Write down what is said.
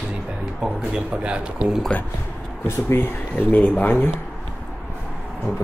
Così per il poco che abbiamo pagato. Comunque questo qui è il mini bagno. Come